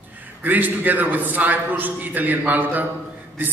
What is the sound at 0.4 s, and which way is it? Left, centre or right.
A man's voice, right.